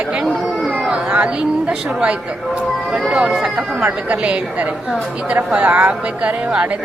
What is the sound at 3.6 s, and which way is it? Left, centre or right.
Speech, right.